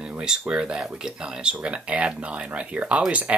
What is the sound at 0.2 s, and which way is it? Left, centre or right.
Speech, centre.